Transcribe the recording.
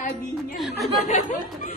Abinya.